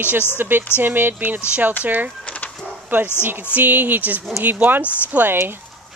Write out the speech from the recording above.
He's just a bit timid being at the shelter, but as you can see, he wants to play.